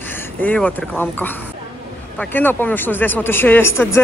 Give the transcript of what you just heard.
И вот рекламка. Так, и напомню, что здесь вот еще есть отдельно.